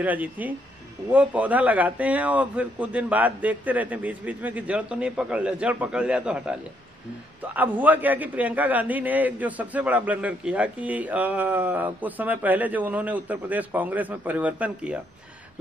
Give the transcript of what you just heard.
जी थी, वो पौधा लगाते हैं और फिर कुछ दिन बाद देखते रहते हैं बीच बीच में कि जड़ तो नहीं पकड़ लिया, जड़ पकड़ लिया तो हटा लिया। तो अब हुआ क्या कि प्रियंका गांधी ने एक जो सबसे बड़ा ब्लंडर किया कि कुछ समय पहले जो उन्होंने उत्तर प्रदेश कांग्रेस में परिवर्तन किया।